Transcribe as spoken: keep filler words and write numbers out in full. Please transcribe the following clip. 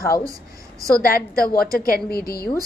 House so that the water can be reused.